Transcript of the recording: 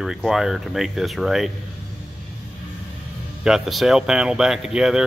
Require to make this right. Got the sail panel back together.